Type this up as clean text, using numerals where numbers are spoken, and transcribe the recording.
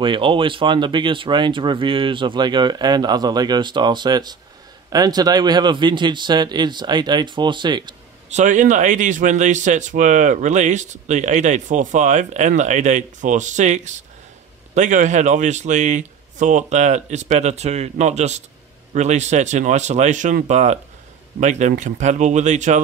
We always find the biggest range of reviews of LEGO and other LEGO style sets. And today we have a vintage set, it's 8846. So in the 80s when these sets were released, the 8845 and the 8846, LEGO had obviously thought that it's better to not just release sets in isolation, but make them compatible with each other.